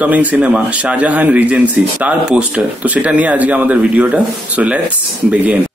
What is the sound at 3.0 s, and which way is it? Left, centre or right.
Speech, right.